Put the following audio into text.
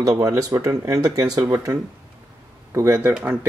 The wireless button and the cancel button together until